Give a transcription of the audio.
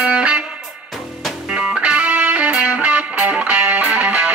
(no speech)